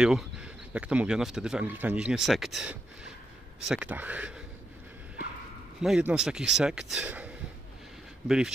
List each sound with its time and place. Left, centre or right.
0.0 s speech: centre
5.8 s speech: centre
8.3 s speech: centre